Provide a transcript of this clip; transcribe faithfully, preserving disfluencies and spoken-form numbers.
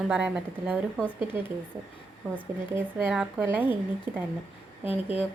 പറയാൻ പറ്റത്തില്ല, ഒരു hospital case. Hospital case വേറെ ആർക്കുമല്ല, എനിക്ക് തന്നെ. എനിക്ക്.